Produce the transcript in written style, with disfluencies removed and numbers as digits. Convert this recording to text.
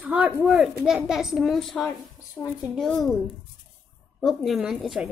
Hard work. That's the most hardest one to do. Oh, never mind. It's right there.